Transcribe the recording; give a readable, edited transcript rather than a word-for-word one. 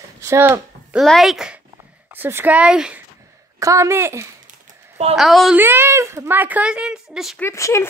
So, like, subscribe, comment. I will leave my cousin's description.